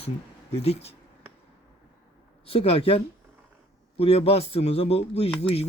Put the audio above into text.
Dedik. Sıkarken buraya bastığımızda bu vıj vıj.